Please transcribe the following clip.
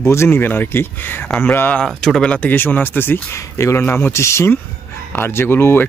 বুঝে নেবেন আর কি। আমরা ছোটোবেলা থেকে শুনে আসতেছি এগুলোর নাম হচ্ছে শিম, আর যেগুলো।